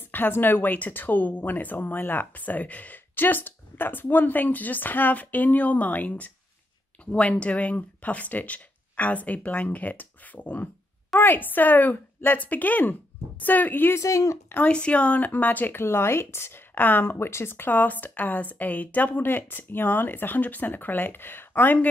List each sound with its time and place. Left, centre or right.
0.0 s speech: left
13.9 s speech: left
14.7 s speech: centre; by 21.7 s left